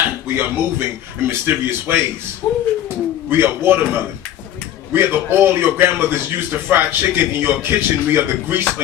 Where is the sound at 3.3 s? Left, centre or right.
Right.